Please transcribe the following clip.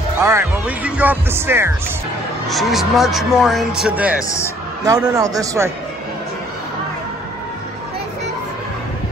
All right, well, we can go up the stairs. She's much more into this. No, no, no, this way.